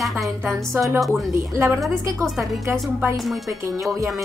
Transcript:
En tan solo un día. La verdad es que Costa Rica es un país muy pequeño, obviamente.